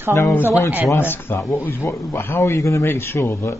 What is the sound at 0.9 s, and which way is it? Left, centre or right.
Speech, left.